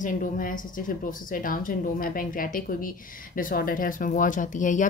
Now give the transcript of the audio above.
Syndrome है, cystic fibrosis है, down syndrome है, पैंक्रियाटिक कोई भी डिसऑर्डर है उसमें वो आ जाती है, या।